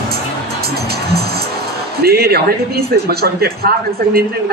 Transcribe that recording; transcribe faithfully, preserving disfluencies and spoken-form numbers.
นี่เดี๋ยวให้พี่ๆสื่อมวลชนเก็บภาพกันสักนิดนึง.